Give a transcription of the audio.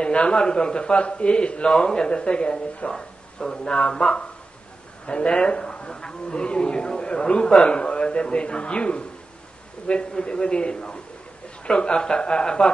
Nama Rupam, the first A is long and the second is short. So Nama. And then Rupam, the U with the stroke after above.